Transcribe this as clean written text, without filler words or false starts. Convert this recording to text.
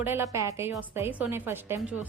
కూడా ఇలా ప్యాక్ అయ్యి వస్తాయి. సో నేను ఫస్ట్ టైం.